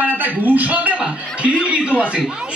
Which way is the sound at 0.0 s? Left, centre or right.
Right.